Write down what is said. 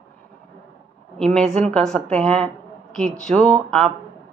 Imagine कर सकते हैं कि जो आप।